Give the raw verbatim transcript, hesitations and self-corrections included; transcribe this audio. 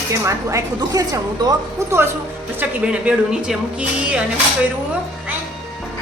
કે માથું આખું દુખે છે, હું તો સૂતો છું. પછી ચકીબેને બેડું નીચે મૂકી અને શું કર્યું?